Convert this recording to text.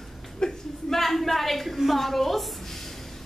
Mathematic models.